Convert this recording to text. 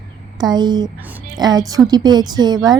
তাই ছুটি পেয়েছে এবার।